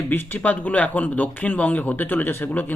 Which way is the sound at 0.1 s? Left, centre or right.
Left.